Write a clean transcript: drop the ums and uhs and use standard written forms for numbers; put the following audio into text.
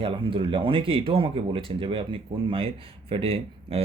আলহামদুলিল্লাহ। অনেকে এটাও আমাকে বলেছেন যে ভাই আপনি কোন মায়ের পেটে